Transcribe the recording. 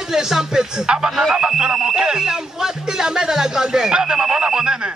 Les gens petits. Abanda na bato na moke. Et il envoie, il amène dans la grandeur. Mpe amema bango na bonene.